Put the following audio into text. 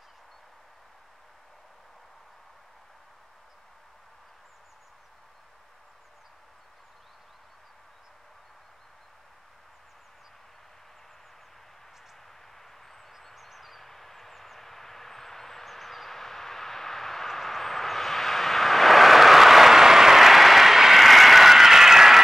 (no speech)